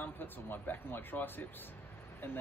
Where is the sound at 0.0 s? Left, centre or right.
Left.